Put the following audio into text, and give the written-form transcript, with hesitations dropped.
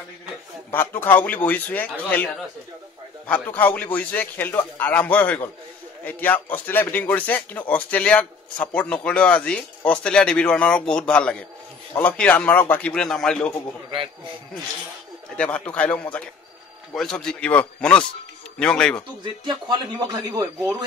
ভাতটো খাওঁ বুলি বহিছোহে, খেলটো আৰম্ভই হৈ গ'ল। এতিয়া অষ্ট্ৰেলিয়া বেটিং কৰিছে, কিন্তু অষ্ট্ৰেলিয়াক ছাপৰ্ট নকৰিলেও আজি অষ্ট্ৰেলিয়াৰ ডেভিড ৱাৰ্ণাৰক বহুত ভাল লাগে। অলপ সি ৰান মাৰক, বাকীবোৰে নামাৰিলেও হ'ব। এতিয়া ভাতটো খাই লওঁ মজাকে। বইল চব্জি লাগিব মনোজ, নিমখ লাগিব। তোক যেতিয়া খোৱালে নিমখ লাগিবই, গৰু।